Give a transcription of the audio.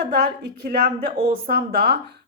Kadar ikilemde olsam da.